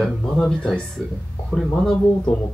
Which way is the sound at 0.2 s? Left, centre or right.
Centre.